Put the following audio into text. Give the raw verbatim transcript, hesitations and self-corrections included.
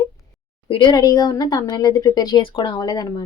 Video రెడీగా ఉన్న తమ్మునేల్ అయితే ప్రిపేర్ చేసుకోవడం అవ్వలేదన్నమాట.